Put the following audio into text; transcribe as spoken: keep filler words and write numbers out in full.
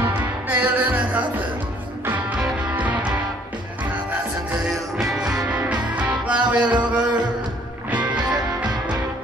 Nailed in a coffin. Fly it over.